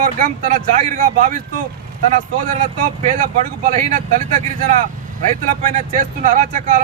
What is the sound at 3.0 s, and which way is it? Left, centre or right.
A man's voice, right.